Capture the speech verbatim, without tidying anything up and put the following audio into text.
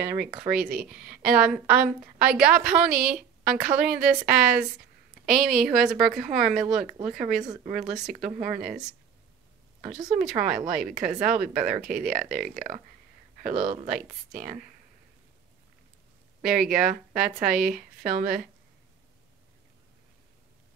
Gonna be crazy. And I'm I'm I got Pony. I'm coloring this as Amy, who has a broken horn. And look, look how real realistic the horn is. Oh, just let me turn on my light because that'll be better. Okay, yeah, there you go. Her little light stand. There you go. That's how you film it.